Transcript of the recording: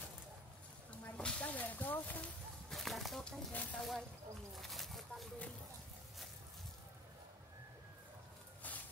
Amarillitas verdosas, las tocas y ven igual como están duritas.